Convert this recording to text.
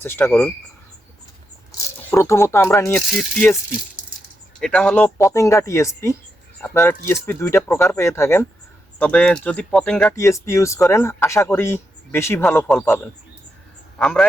চেষ্টা করুন। প্রথমত আমরা নিয়েছি টিএসপি, এটা হলো পতেঙ্গা টিএসপি। আপনারা টিএসপি দুইটা প্রকার পেয়ে থাকেন, তবে যদি পতেঙ্গা টিএসপি ইউজ করেন আশা করি বেশি ভালো ফল পাবেন। আমরা